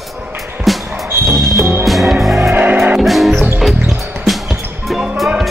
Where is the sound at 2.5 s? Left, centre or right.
Right.